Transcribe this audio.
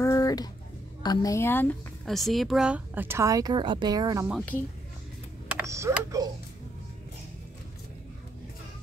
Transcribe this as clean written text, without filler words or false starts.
Bird, a man, a zebra, a tiger, a bear, and a monkey. Circle.